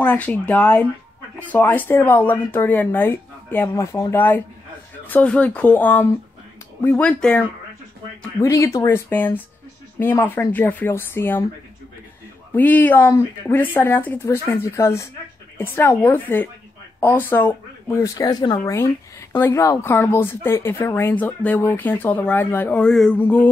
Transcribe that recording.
Actually died, so I stayed about 11:30 at night. Yeah, but my phone died. So it was really cool. We went there. We didn't get the wristbands. Me and my friend Jeffrey will see him. We decided not to get the wristbands because it's not worth it. Also, we were scared it's gonna rain. And like, you know how carnivals, if it rains, they will cancel all the rides. Like, oh yeah, everyone go.